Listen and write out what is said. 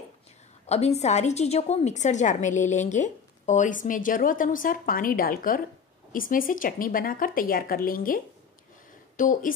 अब इन सारी चीज़ों को मिक्सर जार में ले लेंगे और इसमें ज़रूरत अनुसार पानी डालकर इसमें से चटनी बनाकर तैयार कर लेंगे। तो इस